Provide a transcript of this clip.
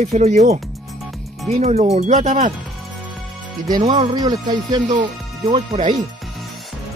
Se lo llevó. Vino y lo volvió a tapar. Y de nuevo el río le está diciendo, yo voy por ahí.